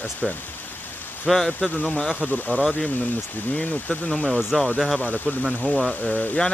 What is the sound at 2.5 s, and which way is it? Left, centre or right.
Speech, left.